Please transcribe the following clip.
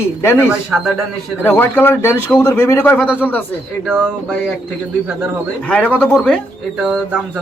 Danish. ভাই সাদা ড্যানিশের। এটা হোয়াইট কালার ড্যানিশ কবুতর বেবি, এটা কয় ফেদার চলতেছে? এটাও ভাই 1 থেকে 2 ফেদার হবে। হ্যাঁ, এটা কত পড়বে? এটা দাম।